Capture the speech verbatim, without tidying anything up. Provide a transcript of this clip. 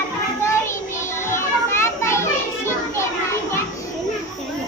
गौरी मी इयत्ता पहिली शिकते. माझ्या.